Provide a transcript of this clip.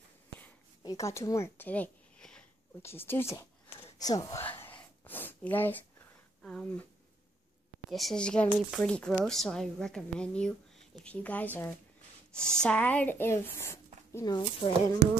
You got two more today, which is Tuesday. So, you guys, this is gonna be pretty gross, so I recommend you, if you guys are sad, if, you know, for animals.